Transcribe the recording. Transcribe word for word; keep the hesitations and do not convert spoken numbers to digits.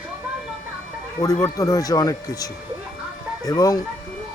পরিবর্তন হয়েছে অনেক কিছু এবং।